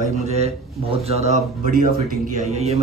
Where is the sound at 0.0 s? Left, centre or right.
Right.